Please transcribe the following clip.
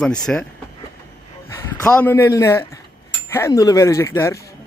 İse Kaan'ın eline handle'ı verecekler.